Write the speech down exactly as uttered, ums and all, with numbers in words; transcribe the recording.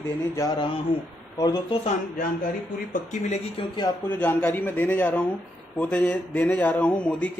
देने जा रहा हूं। और दोस्तों जानकारी पूरी पक्की मिलेगी, क्योंकि आपको जो जानकारी मैं देने जा रहा हूं वो देने जा रहा हूं मोदी के।